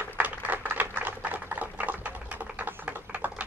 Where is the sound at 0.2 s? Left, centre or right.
Right.